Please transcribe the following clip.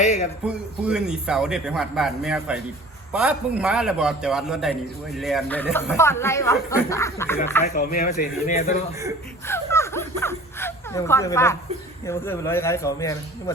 กัน ผู้อื่นนี่เสาได้ไปฮอดบ้านแม่ข่อยนี่ป๊าบมึงมาแล้วบ่จอดรถได้นี่โอ้ยแล่นเลยเด้ ก่อนไรวะ เวลาขายของแม่ไม่ใส่หนีแม่ซะแล้ว เนี่ยมันเคลื่อนไปร้อยเนี่ยมันเคลื่อนไปร้อยขายของแม่นะ